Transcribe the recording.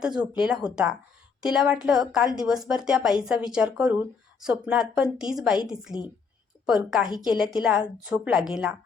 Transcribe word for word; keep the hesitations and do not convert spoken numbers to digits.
झोपलेला होता. तिला वाटलं, काल दिवसभर त्या बाईचा विचार करून स्वप्नात पण तीच बाई दिसली. पण काही केल्या तिला झोप लागेना.